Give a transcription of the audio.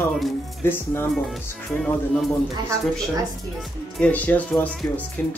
On this number on the screen or the number on the description. I have to ask you your skin type. Yeah, she has to ask your skin.